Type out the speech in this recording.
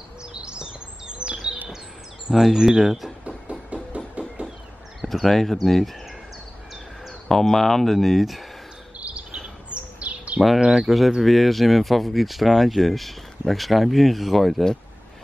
Nou, je ziet het. Het regent niet. Al maanden niet. Maar ik was even weer eens in mijn favoriete straatjes. Waar ik schuimpjes in gegooid heb.